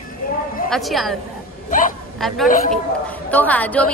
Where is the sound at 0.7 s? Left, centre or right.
Centre.